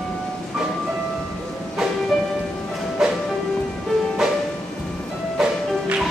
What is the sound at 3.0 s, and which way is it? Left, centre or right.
Music, centre.